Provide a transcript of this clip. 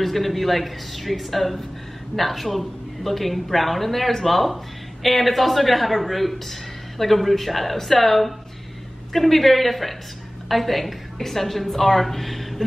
There's gonna be like streaks of natural looking brown in there as well. And it's also gonna have a root, like a root shadow. So it's gonna be very different, I think. Extensions are